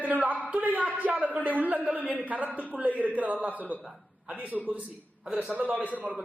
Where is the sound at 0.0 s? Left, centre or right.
Right.